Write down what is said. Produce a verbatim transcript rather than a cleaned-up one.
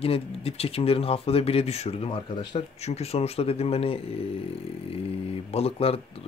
Yine dip çekimlerini haftada bire düşürdüm arkadaşlar. Çünkü sonuçta dedim hani e, balıklar.